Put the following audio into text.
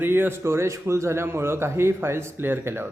Storage फुल झाल्यामुळं काही files clear केल्या होत्या.